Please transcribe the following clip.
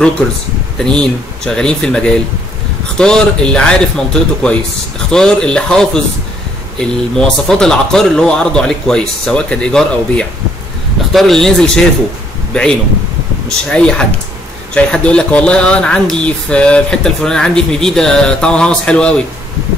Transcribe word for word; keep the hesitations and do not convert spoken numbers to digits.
Brokers تانيين شغالين في المجال. اختار اللي عارف منطقته كويس، اختار اللي حافظ المواصفات العقار اللي هو عرضه عليك كويس، سواء كان إيجار أو بيع. اختار اللي نزل شافه بعينه، مش اي حد. مش اي حد يقول لك والله آه أنا عندي في الحتة الفلانية، عندي في ميفيدا town house حلو قوي.